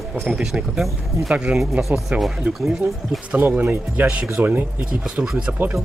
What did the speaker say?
Автоматичний котел і також насос СО. Люк нижній. Тут встановлений ящик зольний, який пострушується попіл.